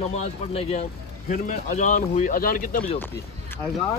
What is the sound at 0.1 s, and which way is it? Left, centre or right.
Speech, left.